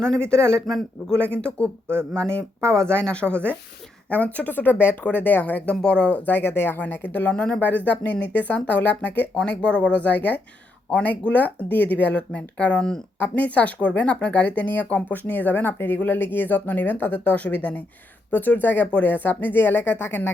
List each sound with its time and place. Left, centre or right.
0.0 s speech: centre
2.1 s speech: centre; by 5.7 s left
5.8 s speech: left
6.8 s speech: left
7.3 s speech: centre
7.6 s speech: left
18.3 s speech: left